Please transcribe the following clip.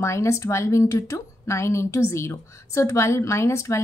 Minus 12 into 2, 9 into 0. So 12 minus 12.